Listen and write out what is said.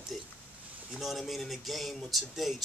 You know what I mean? In the game of today.